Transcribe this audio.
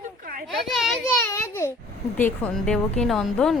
দেখুন দেবকী নন্দন।